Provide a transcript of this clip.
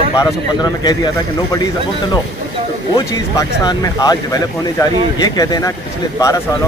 1215 में कह दिया था कि nobody is above the law। तो वो चीज़ पाकिस्तान में आज डेवलप होने जा रही है। ये कह देना कि पिछले 12 सालों।